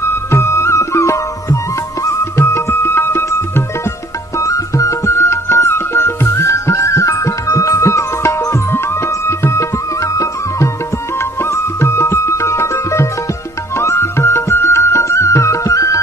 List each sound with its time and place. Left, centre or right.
0.3 s music: left
4.4 s music: left